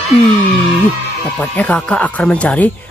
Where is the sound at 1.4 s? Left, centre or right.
Left.